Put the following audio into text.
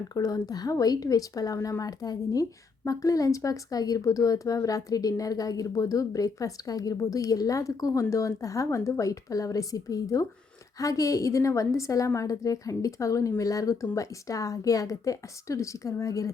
ಮಾಡ್ಕೊಳ್ಳುವಂತಹ white veg ಪಲಾವ್ನ ಮಾಡ್ತಾಯಿದ್ದೀನಿ. ಮಕ್ಕಳು lunch ಬಾಕ್ಸ್ಗಾಗಿರ್ಬೋದು ಅಥವಾ ರಾತ್ರಿ ಡಿನ್ನರ್ಗಾಗಿರ್ಬೋದು, ಬ್ರೇಕ್ಫಾಸ್ಟ್ಗಾಗಿರ್ಬೋದು, ಎಲ್ಲದಕ್ಕೂ ಹೊಂದುವಂತಹ ಒಂದು ವೈಟ್ ಪಲಾವ್ ರೆಸಿಪಿ ಇದು. ಹಾಗೆ ಇದನ್ನು ಒಂದು ಸಲ ಮಾಡಿದ್ರೆ ಖಂಡಿತವಾಗ್ಲೂ ನಿಮ್ಮೆಲ್ಲರಿಗೂ ತುಂಬ ಇಷ್ಟ ಆಗೇ ಆಗುತ್ತೆ, ಅಷ್ಟು ರುಚಿಕರವಾಗಿರುತ್ತೆ.